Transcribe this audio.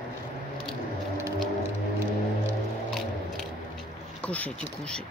Кушайте, кушайте.